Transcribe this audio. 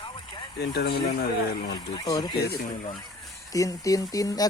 Inter Milan আর Real Madrid. ও, এটা AC Milan. 3-3-3-1।